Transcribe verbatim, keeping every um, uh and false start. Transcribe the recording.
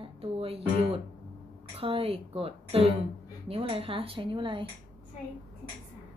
ตัวหยุด ค่อยกดตึง นิ้วอะไรคะ ใช้นิ้วอะไร ใช้ถึงสาม